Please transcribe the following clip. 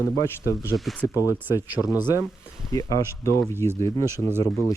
Не бачите, вже підсипали це чорнозем і аж до в'їзду. Єдине, що не зробили.